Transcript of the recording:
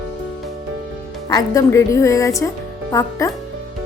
একদম রেডি হয়ে গেছে পাকটা।